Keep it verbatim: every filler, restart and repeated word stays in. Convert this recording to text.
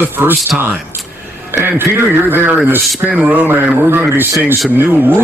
The first time. And Peter, you're there in the spin room, and we're going to be seeing some new rules.